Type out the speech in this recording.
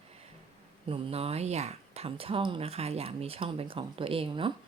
หนุ่มน้อยอยากทำช่องนะคะ อยากมีช่องเป็นของตัวเองเนาะ